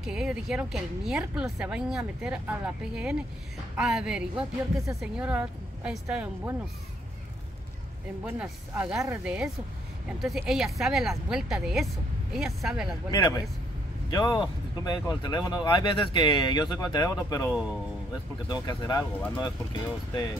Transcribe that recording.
Que ellos dijeron que el miércoles se van a meter a la PGN a averiguar, peor que esa señora está en buenas agarres de eso. Entonces ella sabe las vueltas de eso. Ella sabe las vueltas de eso. Yo, disculpe con el teléfono, hay veces que yo estoy con el teléfono, pero es porque tengo que hacer algo, ¿va? No es porque yo esté.